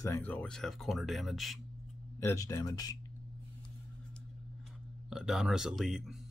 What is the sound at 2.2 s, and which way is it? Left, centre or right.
Speech, centre.